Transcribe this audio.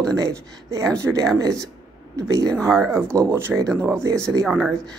Golden Age. The Amsterdam is the beating heart of global trade and the wealthiest city on earth.